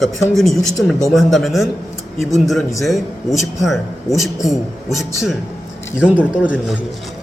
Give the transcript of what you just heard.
그러니까 평균이 60점을 넘어야 한다면은 이분들은 이제 58, 59, 57 이 정도로 떨어지는 거죠.